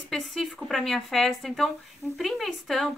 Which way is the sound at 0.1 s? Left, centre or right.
Centre.